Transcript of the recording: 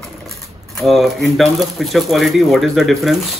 In terms of picture quality, what is the difference?